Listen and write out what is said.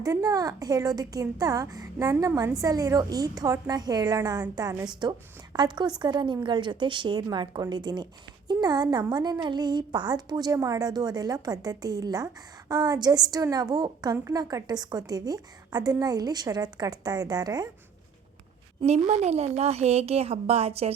ಅದನ್ನು ಹೇಳೋದಕ್ಕಿಂತ ನನ್ನ ಮನಸ್ಸಲ್ಲಿರೋ ಈ ಥಾಟ್ನ ಹೇಳೋಣ ಅಂತ ಅನ್ನಿಸ್ತು. ಅದಕ್ಕೋಸ್ಕರ ನಿಮ್ಗಳ ಜೊತೆ ಶೇರ್ ಮಾಡ್ಕೊಂಡಿದ್ದೀನಿ. ಇನ್ನು ನಮ್ಮನೆಯಲ್ಲಿ ಪಾದ ಪೂಜೆ ಮಾಡೋದು ಅದೆಲ್ಲ ಪದ್ಧತಿ ಇಲ್ಲ. ಜಸ್ಟು ನಾವು ಕಂಕಣ ಕಟ್ಟಿಸ್ಕೋತೀವಿ, ಅದನ್ನು ಇಲ್ಲಿ ಶರತ್ ಕಟ್ತಾ ಇದ್ದಾರೆ. ನಿಮ್ಮನೇಲೆಲ್ಲ ಹೇಗೆ ಹಬ್ಬ?